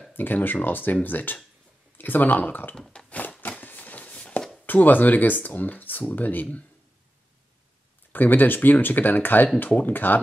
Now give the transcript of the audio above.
Den kennen wir schon aus dem Set. Ist aber eine andere Karte. Tue, was nötig ist, um zu überleben. Bring Winter ins Spiel und schicke deine kalten, toten Karten.